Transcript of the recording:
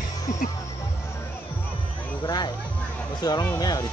ดูก็ได้ บ่เชื่อลองดูแม่เอาดิ